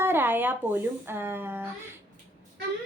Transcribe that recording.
ആയാൽ പോലും.